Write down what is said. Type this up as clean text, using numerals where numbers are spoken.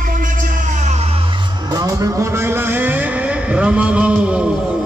गाव में कौन आयला है? रमा भाऊ.